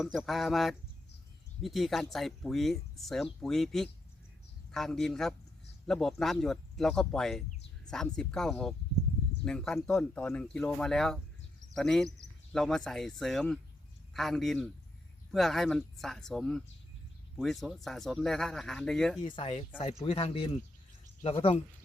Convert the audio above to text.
ผมจะพามา วิธีการใส่ปุ๋ยเสริมปุ๋ยพริก ทางดินครับ ระบบน้ำหยดเราก็ปล่อย 30 96 1,000 ต้นต่อ 1 กิโลมาแล้ว ตอนนี้เรามาใส่เสริม ทางดิน เพื่อให้มันสะสม ปุ๋ยสะสมแร่ธาตุอาหารได้เยอะที่ใส่ปุ๋ยทางดิน เราก็ต้อง